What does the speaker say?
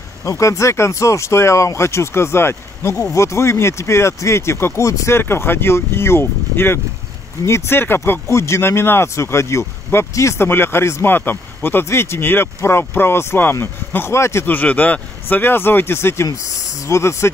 Ну, в конце концов, что я вам хочу сказать. Ну, вот вы мне теперь ответьте, в какую церковь ходил Иов? Или не церковь, в какую деноминацию ходил? Баптистом или харизматом? Вот ответьте мне, или православным. Ну, хватит уже, да? Завязывайте с этим, с.